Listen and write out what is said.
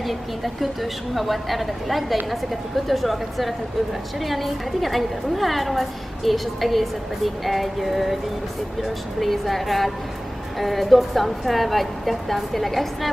Egyébként egy kötős ruha volt eredetileg, de én ezeket a kötős dolgokat szeretem övre cserélni. Hát igen, ennyit a ruháról, és az egészet pedig egy gyönyörű szép piros blazerrel dobtam fel, vagy tettem tényleg extra.